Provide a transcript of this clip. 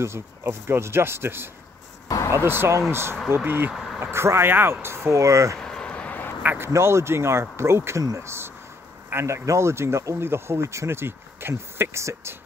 Of God's justice. Other songs will be a cry out for acknowledging our brokenness and acknowledging that only the Holy Trinity can fix it.